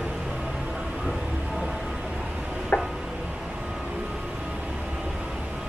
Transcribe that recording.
(no speech)